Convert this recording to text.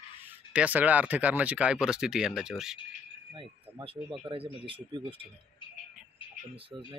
त्या सगळ्या अर्थकारणाची काय परिस्थिती आहे यंदाच्या वर्षी? नाही, तमाशा उभा करायचं म्हणजे सोपी गोष्ट नाही. आपण सहज नाही.